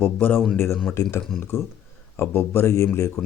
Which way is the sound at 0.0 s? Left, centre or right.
Left.